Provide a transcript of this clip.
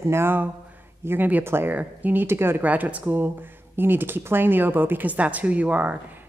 No, you're going to be a player. You need to go to graduate school. You need to keep playing the oboe because that's who you are.